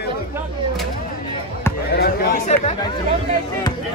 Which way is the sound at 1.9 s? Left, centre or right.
Left.